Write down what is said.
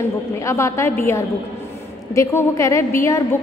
Book में। अब आता है BR book. देखो वो कह रहा है BR book.